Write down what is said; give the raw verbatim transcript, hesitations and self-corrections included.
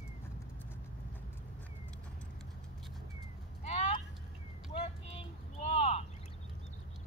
F, working walk.